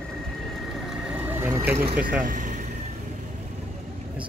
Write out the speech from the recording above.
Miren qué gusto esa.